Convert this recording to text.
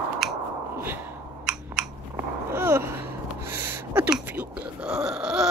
I don't feel good.